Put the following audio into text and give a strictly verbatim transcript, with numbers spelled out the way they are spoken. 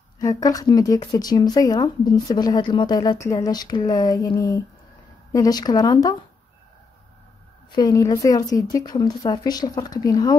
هكا الخدمة ديالك تجي مزيره. بالنسبة لهاد الموديلات اللي على شكل يعني اللي على شكل راندا، فيعني الا زيرتي يديك فما تعرفيش الفرق بينها.